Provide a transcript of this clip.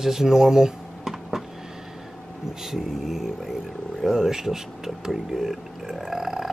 It's normal. Let me see if I can get it. Oh, they're still stuck pretty good.